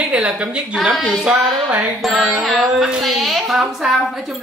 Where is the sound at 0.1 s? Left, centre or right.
Right.